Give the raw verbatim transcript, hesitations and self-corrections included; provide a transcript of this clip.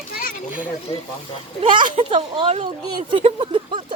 ผมไม่ได้ซื้อของดอน แม่สมโอลูกยี่สิบ.